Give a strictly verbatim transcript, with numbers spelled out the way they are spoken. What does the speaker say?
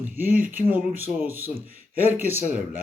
Her kim olursa olsun herkese.